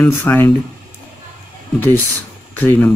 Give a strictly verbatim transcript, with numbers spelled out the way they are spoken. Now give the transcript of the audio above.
Find this three numbers.